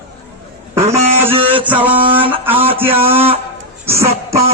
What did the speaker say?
उमाजी चव्हाण आत या. सप्पा.